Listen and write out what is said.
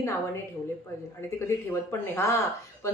नावं नाही ठेवले पाहिजे आणि ते कधी ठेवत पण नाही. हां, पण.